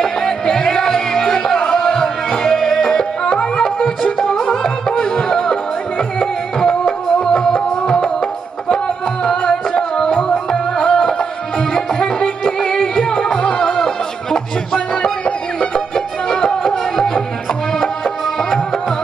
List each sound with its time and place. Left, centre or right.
0.0 s music: centre
5.3 s music: centre
15.2 s music: left; by 18.9 s centre